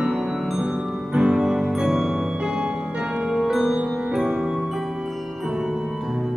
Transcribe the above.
(no speech)